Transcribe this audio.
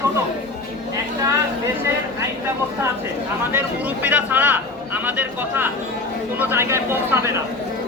একটা দেশের আইন ব্যবস্থা আছে, আমাদের মুরব্বীরা ছাড়া আমাদের কথা কোনো জায়গায় পৌঁছাবে না।